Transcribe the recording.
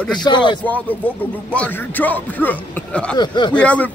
This Godfather, welcome to Marshall Thompson. We having